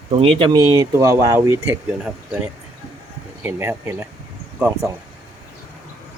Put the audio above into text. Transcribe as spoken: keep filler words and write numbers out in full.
ตรงนี้จะมีตัววาล์ว วีเทค อยู่นะครับ ตัวนี้ เห็นไหมครับ เห็นไหมกล้องส่อง